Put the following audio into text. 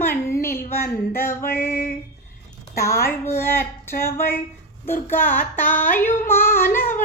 மண்ணில் வந்தவள், தாழ்வு அற்றவள் துர்கா தாயுமானவள்.